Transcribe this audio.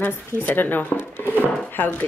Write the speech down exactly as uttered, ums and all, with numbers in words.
This piece, I don't know how good.